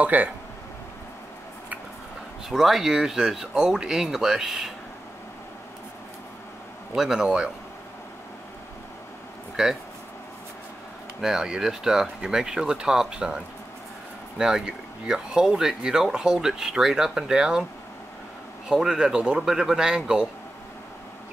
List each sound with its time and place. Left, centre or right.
0.0 s speech: right
2.5 s speech: centre
7.0 s speech: centre
9.6 s speech: centre
11.1 s speech: centre
14.4 s speech: centre
18.7 s speech: centre